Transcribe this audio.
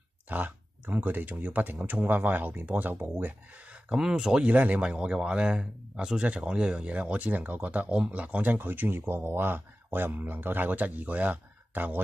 嚇，咁佢哋仲要不停咁衝翻去後邊幫手補嘅。咁所以咧，你問我嘅話咧，阿蘇一齊講呢一樣嘢咧，我只能夠覺得我嗱講真，佢專業過我啊，我又唔能夠太過質疑佢啊。但係我。